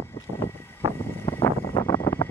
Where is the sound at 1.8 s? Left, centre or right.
Left.